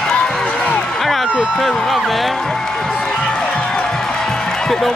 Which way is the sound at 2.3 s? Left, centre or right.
Centre.